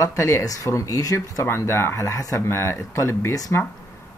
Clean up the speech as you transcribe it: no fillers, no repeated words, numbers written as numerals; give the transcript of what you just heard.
التالية is from Egypt، طبعا ده على حسب ما الطالب بيسمع.